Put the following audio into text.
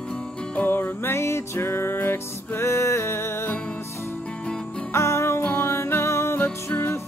or a major expense. I don't wanna know the truth.